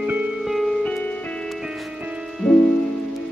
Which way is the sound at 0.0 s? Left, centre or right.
Right.